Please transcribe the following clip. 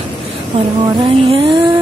Orang-orang yang